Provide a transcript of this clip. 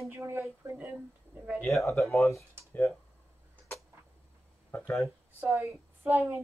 Do you want to go print them? The red. Yeah, I don't mind. Yeah. Okay. So, Flaming.